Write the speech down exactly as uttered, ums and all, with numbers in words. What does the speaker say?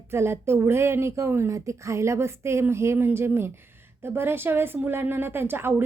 चला, तेवढं यांनी का होईना ती खायला बसते, हे म्हणजे मेन. तर बऱ्याचशा वेळेस मुलांना ना त्यांच्या आवडी.